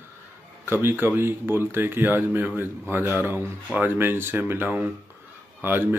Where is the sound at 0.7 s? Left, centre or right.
Right.